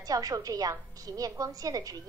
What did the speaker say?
教授这样体面光鲜的职业。